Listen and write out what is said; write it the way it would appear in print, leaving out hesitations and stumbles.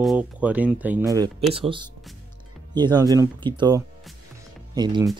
149 pesos. Y estamos viendo un poquito el interior.